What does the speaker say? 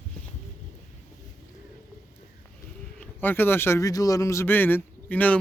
Arkadaşlar videolarımızı beğenin. İnanın.